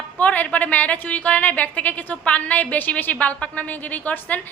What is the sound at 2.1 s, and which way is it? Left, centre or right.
Speech, left.